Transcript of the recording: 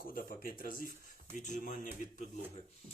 Хода по 5 разів віджимання від підлоги.